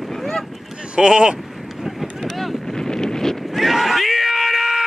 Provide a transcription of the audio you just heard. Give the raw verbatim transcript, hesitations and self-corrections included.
Åh! Ja da!